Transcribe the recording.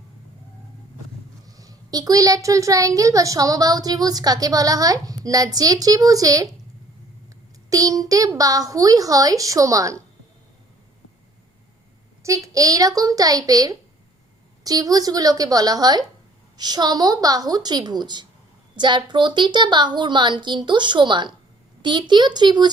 Equilateral triangle বা সমবাহু ত্রিভুজ কাকে বলা হয়? না, যে ত্রিভুজের তিনটে বাহুই হয় সমান, ঠিক এই রকম টাইপের ত্রিভুজগুলোকে বলা হয় সমবাহু ত্রিভুজ, যার প্রতিটা বাহুর মান কিন্তু সমান। দ্বিতীয় ত্রিভুজ।